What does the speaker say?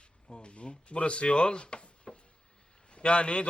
Oğlum. Burası yol. Yani.